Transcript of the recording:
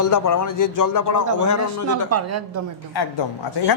জলদাপাড়া মানে যে জলদাপাড়া অভয়ারণ্য যেটা, পার্ক, একদম একদম একদম। আচ্ছা, এখানে।